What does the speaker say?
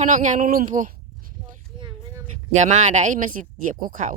นอกยางลงลุ่มพู อย่ามาได้มันสิเหยียบคุกเขา